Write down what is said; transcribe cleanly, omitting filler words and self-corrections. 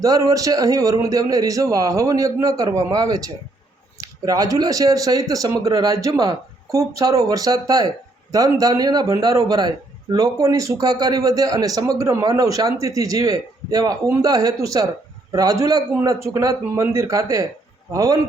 દર વર્ષે અહીં વરુણદેવને રીઝવવા હવન યજ્ઞ કરવામાં આવે છે. રાજુલા શહેર સહિત સમગ્ર રાજ્યમાં ખૂબ સારો વરસાદ થાય, ધન ધાન્યના ભંડારો ભરાય, લોકોની સુખાકારી વધે અને સમગ્ર માનવ શાંતિથી જીવે એવા ઉમદા હેતુસર રાજુલા કુંભનાથ સુખનાથ મંદિર ખાતે હવન.